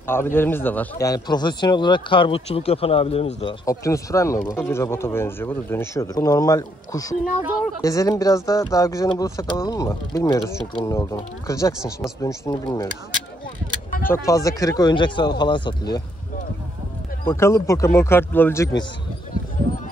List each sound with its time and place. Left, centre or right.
0.0 s speech: centre
14.0 s speech: centre
17.3 s speech: centre